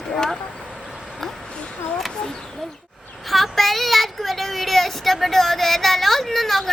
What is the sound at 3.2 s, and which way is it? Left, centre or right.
A woman's voice, centre.